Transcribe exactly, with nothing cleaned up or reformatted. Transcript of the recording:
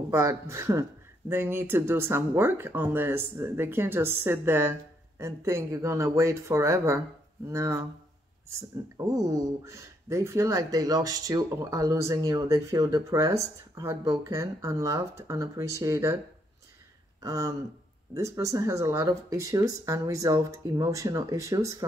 But they need to do some work on this. They can't just sit there and think you're gonna wait forever. No. Ooh, they feel like they lost you or are losing you. They feel depressed, heartbroken, unloved, unappreciated. Um, this person has a lot of issues, unresolved emotional issues from